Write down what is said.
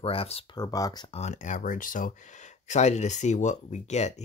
Graphs per box on average. So excited to see what we get.